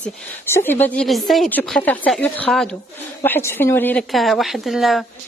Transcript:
شوفي بديل الزيت، je préfère تاع Ultra. واحد شوفي نوري لك واحد.